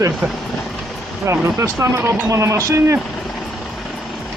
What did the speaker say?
Добре, те ж саме робимо на машині.